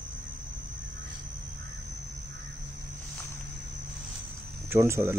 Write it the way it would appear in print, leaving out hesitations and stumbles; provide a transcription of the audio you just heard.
చూడండి సోదరులారా.